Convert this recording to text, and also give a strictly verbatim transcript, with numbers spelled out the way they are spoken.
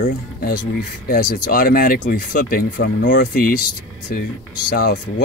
As we as it's automatically flipping from northeast to southwest.